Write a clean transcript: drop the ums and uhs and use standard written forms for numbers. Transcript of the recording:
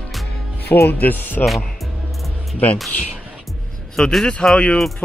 Fold this bench. So this is how you